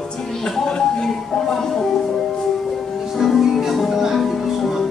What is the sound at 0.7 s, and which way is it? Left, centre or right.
Music, centre.